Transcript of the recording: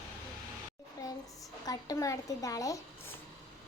Friends, cut ಮಾಡ್ತಿದ್ದಾಳೆ.